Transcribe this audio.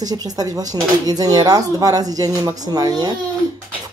Chcę się przestawić właśnie na takie jedzenie raz, dwa razy dziennie maksymalnie.